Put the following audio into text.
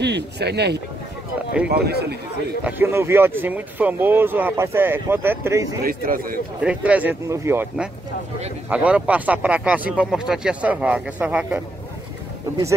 Isso aí, né? Aqui no viotezinho muito famoso, rapaz, quanto é? 3,300. 3.300 no viote, né? Agora eu passar para cá assim para mostrar aqui essa vaca. Essa vaca, o bezerro.